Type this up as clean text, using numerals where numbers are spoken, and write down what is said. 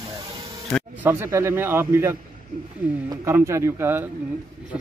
सबसे पहले मैं आप मीडिया कर्मचारियों का।